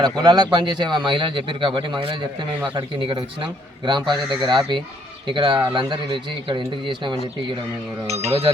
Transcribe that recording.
పొలాలకు పనిచేసే మహిళలు చెప్పారు కాబట్టి మహిళలు చెప్తే మేము అక్కడికి ఇక్కడ వచ్చినాం. గ్రామ పంచాయతీ దగ్గర ఆపి ఇక్కడ వాళ్ళందరినీ పిలిచి ఇక్కడ ఎందుకు చేసినామని చెప్పి ఇక్కడ మేము గొడవ.